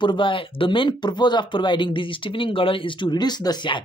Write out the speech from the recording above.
purpose of providing this stiffening girder is to reduce the sag.